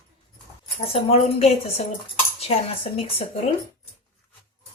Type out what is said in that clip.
असं मळून घ्यायचं सगळं छान असं मिक्स करून.